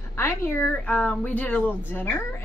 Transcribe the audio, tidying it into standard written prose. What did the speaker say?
I'm here. We did a little dinner.